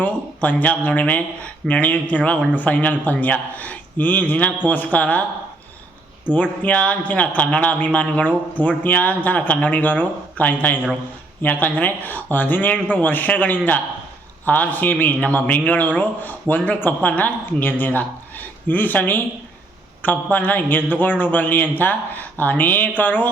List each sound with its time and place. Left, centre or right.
0.0 s a man's voice: left
6.2 s a man's voice: left
20.3 s a man's voice: left